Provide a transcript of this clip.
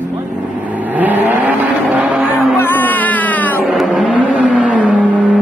Wow!